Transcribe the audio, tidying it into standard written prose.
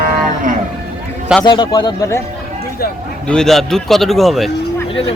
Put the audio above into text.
চাচা, এটা কয় দাঁত বাটে? দুই দাঁত। দুধ কতটুকু হবে?